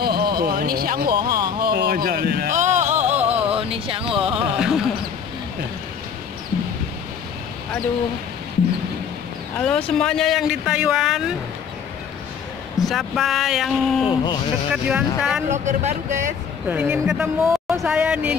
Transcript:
哦，你想我哈？哦，哦，你想我。 Aduh. Halo semuanya yang di Taiwan. Siapa yang dekat Yuanshan? Vlogger baru guys. Ingin ketemu saya nih.